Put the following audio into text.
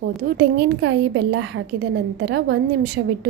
ತೆಂಗಿನಕಾಯಿ ಬೆಲ್ಲ ಹಾಕಿದ ನಂತರ 1 ನಿಮಿಷ ಬಿಟ್ಟು.